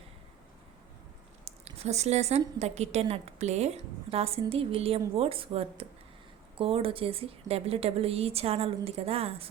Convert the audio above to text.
First lesson, The Kitten at Play. రాసింది William words worth. Code వచ్చేసి WWE channel ఉంది కదా.